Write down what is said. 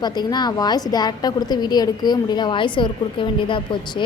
பார்த்தீங்கன்னா வாய்ஸ் டேரெக்டாக கொடுத்து வீடியோ எடுக்கவே முடியல, வாய்ஸ் ஓவர் கொடுக்க வேண்டியதாக போச்சு.